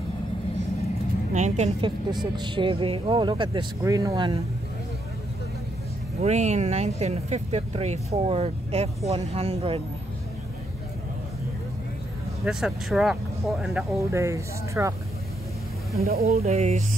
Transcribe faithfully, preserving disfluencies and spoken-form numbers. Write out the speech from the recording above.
nineteen fifty-six Chevy. Oh, look at this green one. Green nineteen fifty-three Ford F one hundred. This is a truck. Oh, in the old days, truck. In the old days.